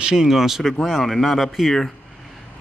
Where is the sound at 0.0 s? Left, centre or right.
Centre.